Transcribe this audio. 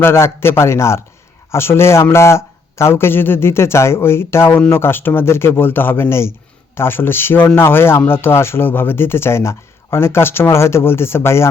রাখতে পারি না। আর আসলে আমরা কাউকে যদি দিতে চাই, ওইটা অন্য কাস্টমারদেরকে বলতে হবে নেই। তা আসলে শিওর না হয়ে আমরা তো আসলে ওইভাবে দিতে চাই না। অনেক কাস্টমার হয়তো বলতেছে, ভাইয়া।